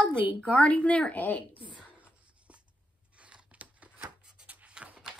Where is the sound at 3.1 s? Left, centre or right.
Right.